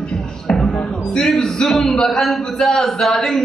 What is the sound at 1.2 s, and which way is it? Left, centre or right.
A man's voice, centre.